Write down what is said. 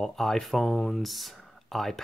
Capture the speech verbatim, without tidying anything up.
iPhones, iPads.